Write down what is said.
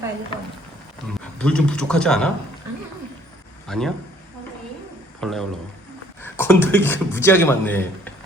물 좀 부족하지 않아? 아니야. 아니야? พอแล้วเหรอ. 건더기가 무지하게 많네.